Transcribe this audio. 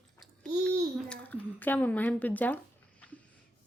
কেমন মাহিম পিৎজা?